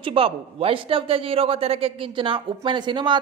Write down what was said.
బాబు వైష్ణవ్ తేజ్ హీరోగా తెరకెక్కించిన ఉప్పెన సినిమా.